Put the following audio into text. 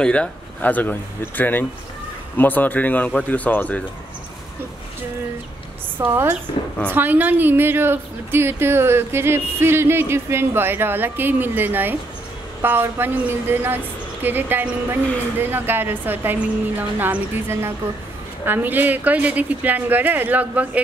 हिरा, आजको यो ट्रेनिङ मसँग ट्रेनिङ गर्नु कतिको सहज रहेछ? सहज छैन नि, मेरो त्यो के अरे फिल्ड नै डिफ्रेन्ट भएर होला, केही मिल्दैन है, पावर पनि मिल्दैन, के अरे टाइमिङ पनि मिल्दैन, गाह्रो छ टाइमिङ मिलाउन। हामी दुईजनाको, हामीले कहिलेदेखि प्लान गरे, लगभग।